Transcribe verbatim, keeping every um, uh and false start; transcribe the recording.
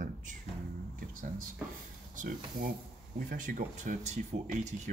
To get a sense. So, well, we've actually got a T four eighty here.